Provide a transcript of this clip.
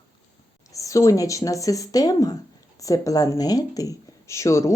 Сонячна система – це планети, що